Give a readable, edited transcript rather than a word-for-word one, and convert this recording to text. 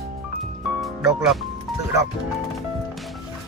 Độc lập tự động.